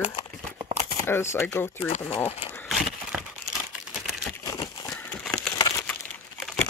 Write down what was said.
As I go through them all.